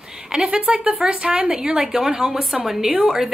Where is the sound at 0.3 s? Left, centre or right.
Centre.